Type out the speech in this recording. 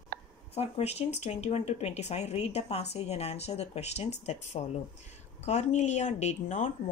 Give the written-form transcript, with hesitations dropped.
For questions 21 to 25, read the passage and answer the questions that follow. Cornelia did not